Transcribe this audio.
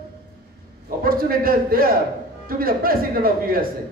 Opportunity is there to be the president of USA.